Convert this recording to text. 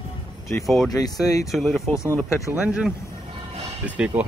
G4 GC, 2 litre 4-cylinder petrol engine. This vehicle